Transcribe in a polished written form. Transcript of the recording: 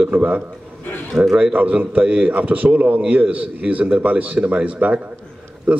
देख्नुभयो, right? Arjun Dai, after so long years, he is in the Nepali cinema, he's back.